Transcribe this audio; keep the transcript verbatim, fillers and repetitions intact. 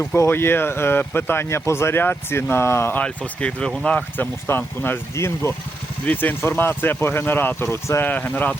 У кого є е, питання по зарядці на альфовських двигунах, це Мустанг у нас Дінго. Дивіться, інформація по генератору. Це генератор.